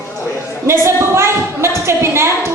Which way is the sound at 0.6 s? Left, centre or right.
Right.